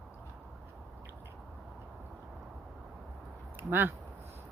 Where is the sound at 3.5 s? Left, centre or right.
Right.